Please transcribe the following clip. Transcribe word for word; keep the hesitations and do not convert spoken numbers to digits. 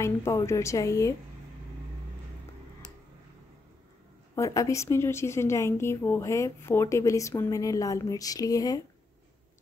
Fine powder चाहिए। और अब इसमें जो चीज़ें जाएंगी वो है four table spoon मैंने लाल मिर्च ली है।